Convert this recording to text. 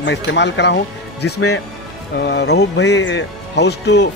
मैं इस्तेमाल करा हूँ, जिसमें रऊफ भाई हाउस टू।